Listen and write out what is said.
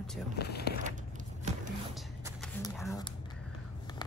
Too. All right, here we have.